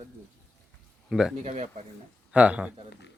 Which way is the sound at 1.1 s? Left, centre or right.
Centre.